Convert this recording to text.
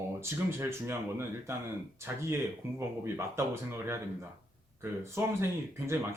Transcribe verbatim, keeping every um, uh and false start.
어, 지금 제일 중요한 거는 일단은 자기의 공부 방법이 맞다고 생각을 해야 됩니다. 그 수험생이 굉장히 많기.